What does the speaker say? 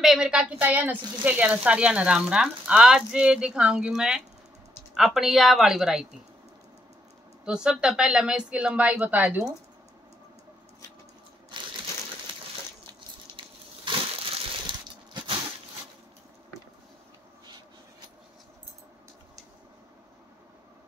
मेरे काकी ताइयां नै, सगी सहेलियां नै, सारियां नै राम राम। आज दिखाऊंगी मैं अपनी या वाली वैरायटी। तो सबसे पहले मैं इसकी लंबाई बता दूं।